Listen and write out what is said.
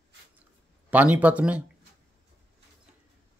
पानीपत में।